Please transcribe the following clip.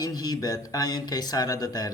Inhibit ayon kay Sara Duterte.